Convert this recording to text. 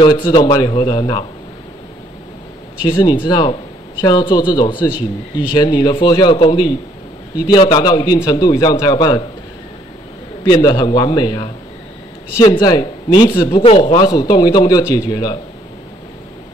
就会自动帮你合得很好。其实你知道，像要做这种事情，以前你的 Photoshop 功力一定要达到一定程度以上，才有办法变得很完美啊。现在你只不过滑鼠动一动就解决了。